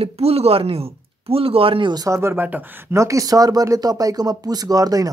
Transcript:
पुल गर्ने हो, पुल गर्ने हो सर्भरबाट, न कि सर्भरले तपाईँकोमा पुस गर्दैन।